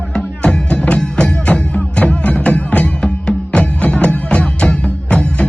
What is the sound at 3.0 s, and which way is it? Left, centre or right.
Music, centre.